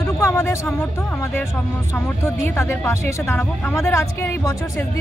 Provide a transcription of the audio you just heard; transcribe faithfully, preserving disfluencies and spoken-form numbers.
যতটুকু আমাদের সামর্থ্য, আমাদের সামর্থ্য দিয়ে তাদের পাশে এসে দাঁড়াবো। আমাদের আজকের এই বছর শেষ দিন।